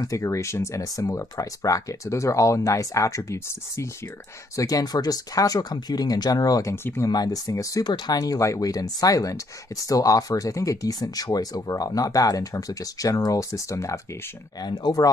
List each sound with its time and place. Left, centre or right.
0.0 s speech: left
4.6 s speech: left
6.7 s speech: left
7.1 s speech: left
7.8 s speech: left
14.6 s speech: left